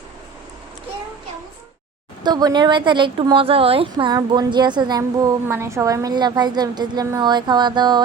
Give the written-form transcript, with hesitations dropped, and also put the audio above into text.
তো বোনের বাড়িতে তাহলে একটু মজা হয়, মানে বোন যে আছে জানবো, মানে সবাই মিললে ফাইজলামি টাইজলামি হয়, খাওয়া দাওয়া।